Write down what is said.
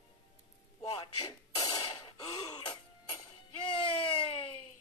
Watch. Yay!